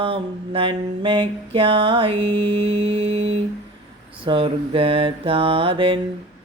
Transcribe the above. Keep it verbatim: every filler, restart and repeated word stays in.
നന്മയ്ക്കായി സ്വർഗതാതൻ.